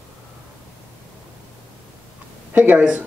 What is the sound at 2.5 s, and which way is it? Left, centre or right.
Speech, right.